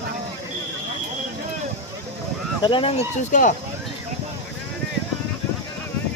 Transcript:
సరేనా, చూసుకో.